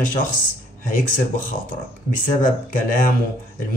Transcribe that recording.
شخص هيكسر بخاطرك بسبب كلامه.